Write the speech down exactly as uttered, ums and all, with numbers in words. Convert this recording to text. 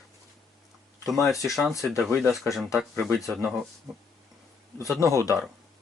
То має всі шанси Давида, скажімо так, прибити з одного, з одного удару.